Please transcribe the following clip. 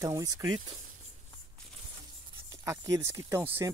Estão inscritos, aqueles que estão sempre.